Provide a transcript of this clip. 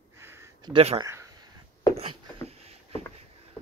It's different.